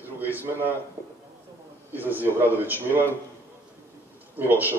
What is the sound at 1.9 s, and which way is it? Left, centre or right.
Speech, right.